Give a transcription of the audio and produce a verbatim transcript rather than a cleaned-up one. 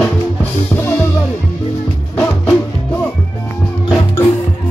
Come on, everybody. One, two, come on. One, two.